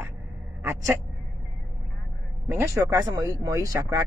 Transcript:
Akyɛ. Menyɛ sure koraa sɛ Moesha koraa.